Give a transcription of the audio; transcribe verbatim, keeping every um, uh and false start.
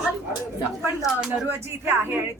पण अ, नरुआजी इथे आहे आणि.